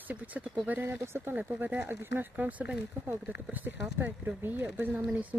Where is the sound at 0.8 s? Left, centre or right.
Right.